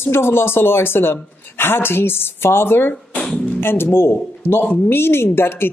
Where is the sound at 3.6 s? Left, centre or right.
Left.